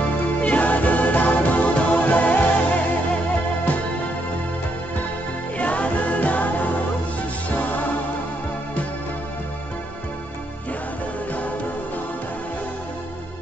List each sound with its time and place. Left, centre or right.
0.4 s music: left
5.6 s music: left